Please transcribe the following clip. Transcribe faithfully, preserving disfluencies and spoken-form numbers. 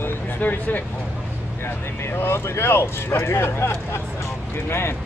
Who's thirty-six? Uh, Miguel's right here. Good man.